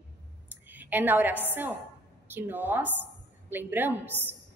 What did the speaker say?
É na oração que nós lembramos.